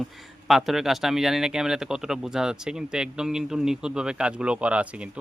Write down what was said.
পাথরের কাজটা আমি জানি না ক্যামেরাতে কতটা বোঝা যাচ্ছে, কিন্তু একদম কিন্তু নিখুঁতভাবে কাজগুলো করা আছে কিন্তু।